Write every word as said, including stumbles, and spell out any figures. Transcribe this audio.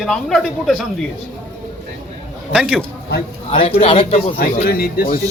আমরা ডেপুটেশন দিয়েছি। Thank you. আরেকটা আরেকটা প্রশ্ন। হাইকোর্টের নির্দেশ।